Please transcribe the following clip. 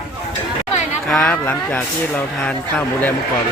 ครับหลังจากที่เราทานข้าวหมูแดงหมูกรอบ